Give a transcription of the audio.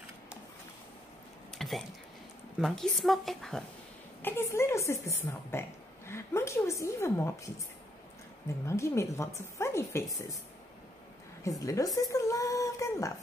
Then Monkey smiled at her, and his little sister smiled back. Monkey was even more pleased. Then Monkey made lots of funny faces. His little sister laughed and laughed.